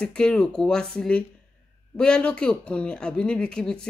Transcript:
Kérè oko wá sílé, bóyá lókè òkun ni àbí níbikíbi tí.